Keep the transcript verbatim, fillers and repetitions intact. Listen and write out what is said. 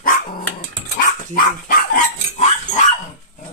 Gebe.